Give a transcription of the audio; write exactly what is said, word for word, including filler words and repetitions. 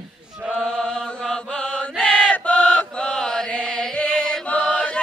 Чого вони похорили, може.